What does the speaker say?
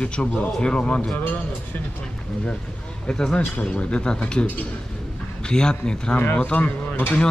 Что было в первом раунде? Второй раунд вообще не помню. Это знаешь, как бы, это такие приятные травмы. Вот у него.